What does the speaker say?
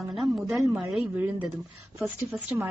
முதல் மழை விழுந்ததும், first first.